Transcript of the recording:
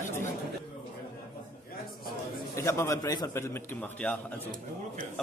Ich habe mal beim Braveheart Battle mitgemacht, ja, also.